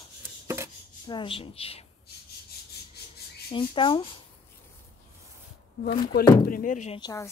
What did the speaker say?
Pra gente. Então, vamos colher primeiro, gente, as